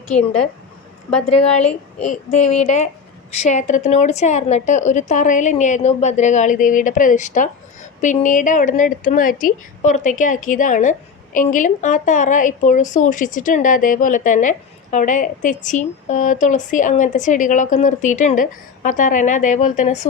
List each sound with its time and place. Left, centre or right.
1.3 s a woman's voice: left